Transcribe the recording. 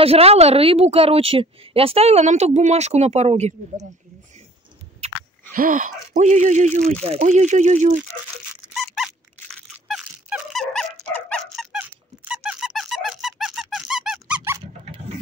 Сожрала рыбу, короче, и оставила нам только бумажку на пороге. Ой-ой-ой-ой-ой, ой-ой-ой-ой-ой.